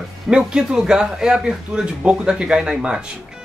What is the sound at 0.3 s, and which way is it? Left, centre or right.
Speech, centre.